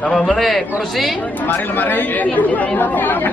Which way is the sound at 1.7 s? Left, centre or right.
Left.